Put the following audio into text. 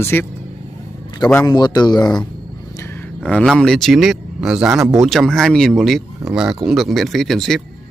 Ship. Các bác mua từ 5 đến 9 lít, giá là 420.000 một lít và cũng được miễn phí tiền ship.